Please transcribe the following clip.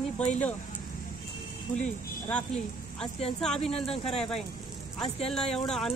बैल फुली राखली, आज त्यांचं अभिनंदन करायला पाहिजे. आज त्यांना एवढा.